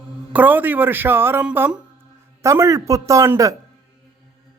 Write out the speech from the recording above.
குரோதி வருஷ ஆரம்பம், தமிழ் புத்தாண்டு.